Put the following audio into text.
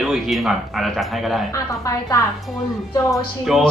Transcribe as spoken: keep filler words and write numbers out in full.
ดูอีกทีนึงก่อนอาจจะจัดให้ก็ได้ อ่ะต่อไปจากคุณโจชิง โจ